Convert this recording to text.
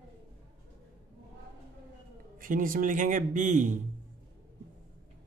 फिर इसमें लिखेंगे बी।